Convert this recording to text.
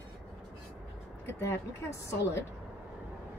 Look at that. Look how solid.